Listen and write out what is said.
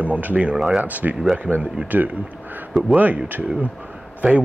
Montelena, and I absolutely recommend that you do, but were you to, they